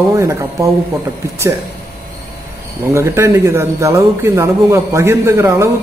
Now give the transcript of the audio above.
எனக்கு அப்பாவும் போட்ட பிச்சை. உங்ககிட்ட இன்னைக்கு அந்த அளவுக்கு இந்த அனுபவங்களை பகிர்ந்துக்கிற அளவுக்கு.